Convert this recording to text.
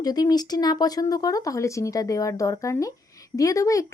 যদি মিষ্টি না পছন্দ করো তাহলে চিনিটা দেওয়ার দরকার নেই। দিয়ে দেবো একটু।